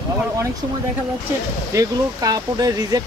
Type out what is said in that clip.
আবার অনেক সময় দেখা যাচ্ছে যেগুলো কাপড়ের রিজেক্ট।